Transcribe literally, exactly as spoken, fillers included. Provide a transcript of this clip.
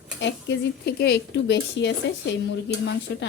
এক কেজির থেকে একটু বেশি আছে সেই মুরগির মাংসটা।